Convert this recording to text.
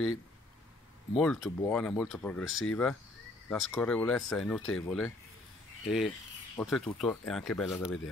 Molto buona, molto progressiva, la scorrevolezza è notevole e oltretutto è anche bella da vedere.